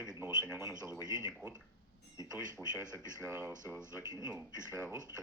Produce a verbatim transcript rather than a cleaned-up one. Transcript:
Відношення. У мене взяли воєнний код. І то есть, получается, після всього закін... ну, після госпіталя.